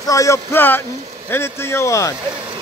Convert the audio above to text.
Fry your plantain, anything you want.